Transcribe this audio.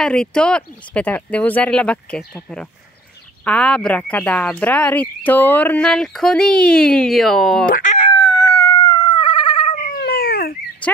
Ritorna. Aspetta, devo usare la bacchetta però. Abracadabra, ritorna il coniglio. Ciao.